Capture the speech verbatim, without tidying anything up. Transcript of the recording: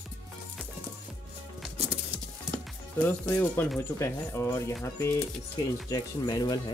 तो दोस्तों ये ओपन हो चुका है और यहाँ पे इसके इंस्ट्रक्शन मैनुअल है।